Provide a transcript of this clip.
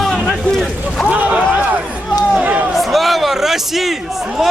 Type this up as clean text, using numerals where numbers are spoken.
Слава России!